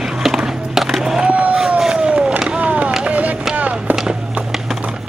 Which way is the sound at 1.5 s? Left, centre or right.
Centre.